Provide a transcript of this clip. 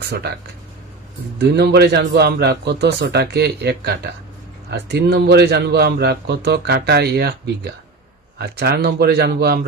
ছটাক। 2 নম্বরে জানবো আমরা কত ছটাকে 1 কাঠা। আর 3 নম্বরে জানবো আমরা কত কাঠায় 1 বিঘা। আর 4 নম্বরে জানবো আমরা।